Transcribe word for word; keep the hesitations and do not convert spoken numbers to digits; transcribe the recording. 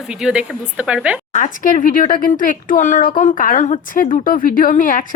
Video দেখে বুঝতে পারবে। আজকের ভিডিওটা কিন্তু একটু অন্যরকম, কারণ হচ্ছে দুটো ভিডিও আমি একসাথে।